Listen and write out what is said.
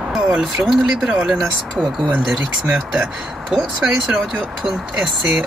Tal från Liberalernas pågående riksmöte på sverigesradio.se.